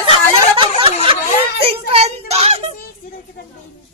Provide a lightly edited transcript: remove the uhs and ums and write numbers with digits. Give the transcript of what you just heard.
Sayang na puro. 50!